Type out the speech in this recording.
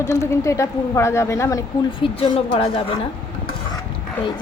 পর্যন্ত কিন্তু এটা পুর ভরা যাবে না, মানে কুলফির জন্য ভরা যাবে না। এই।